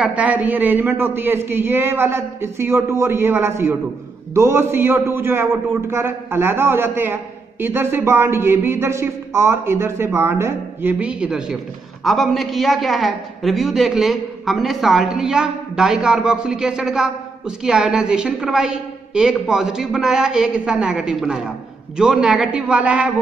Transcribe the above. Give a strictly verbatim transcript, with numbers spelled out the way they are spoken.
करता है, रीअरेंजमेंट होती है इसकी, ये वाला सी ओ टू और ये वाला सी ओ टू, दो सी ओ टू जो है वो टूटकर अलहदा हो जाते हैं। इधर से बॉन्ड ये भी इधर शिफ्ट और इधर से बॉन्ड ये भी इधर शिफ्ट। अब हमने किया क्या है, रिव्यू देख लें। हमने साल्ट लिया die carboxylic acid का, उसकी आयोनाइजेशन करवाई, एक पॉजिटिव बनाया, एक हिस्सा नेगेटिव बनाया। जो नेगेटिव वाला है वो।